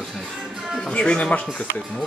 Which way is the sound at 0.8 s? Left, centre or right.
Centre.